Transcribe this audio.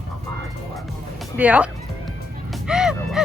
เดี๋ยว